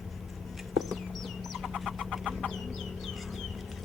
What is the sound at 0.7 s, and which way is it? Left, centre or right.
Chicken, centre.